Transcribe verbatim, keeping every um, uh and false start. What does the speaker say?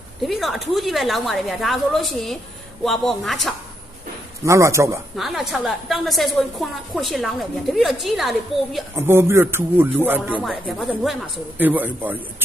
တပည့်တော်အထူးကြီးပဲလောင်းပါတယ်ဗျာဒါဆိုလို့ရှိရင်ဟိုပါပေါ့ငါး ခြောက် ငါးလွာခြောက်လွာ ငါးလာခြောက်လာတောင်နှစ်ဆယ်ဆိုရင်ခွန်ခွန်ရှစ်လောင်းတယ်ဗျာတပည့်တော်ကြီးလာလေပို့ပြီး အပေါ်ပြီးတော့ထူဖို့လိုအပ်တယ် လောင်းပါတယ်ဗျာဘာလို့နွဲ့မှာဆိုလို့ အေးပေါ့အေးပေါ့။